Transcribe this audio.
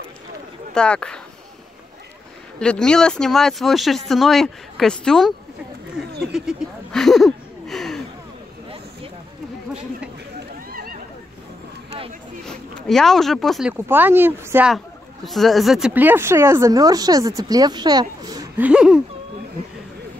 Так, Людмила снимает свой шерстяной костюм. Я уже после купания вся затеплевшая, замерзшая, затеплевшая.